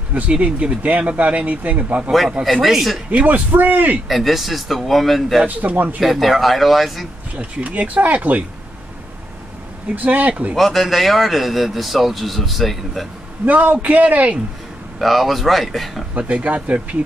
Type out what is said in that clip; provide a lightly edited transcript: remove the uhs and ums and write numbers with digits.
Because he didn't give a damn about anything. About Wait, and free. He was free. And this is the woman that That's the one that they're idolizing? Exactly. Exactly. Well, then they are the soldiers of Satan then. No kidding. I was right. But they got their people.